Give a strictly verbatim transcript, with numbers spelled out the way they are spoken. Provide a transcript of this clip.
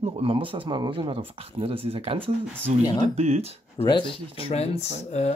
Man muss das mal, man muss mal darauf achten, ne, dass dieser ganze solide Ja. Bild Red tatsächlich dann in dem Trans äh,